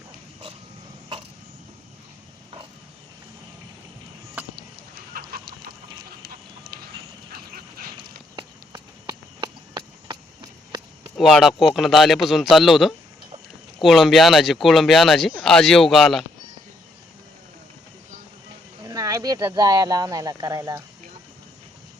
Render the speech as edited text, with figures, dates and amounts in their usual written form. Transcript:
वाडा कोकणात आल्यापासून चाललं होतं, कोळंबी आणायची, कोळंबी आणायची. आज येऊ का आला. नाही भेटत जायला, आणायला, करायला.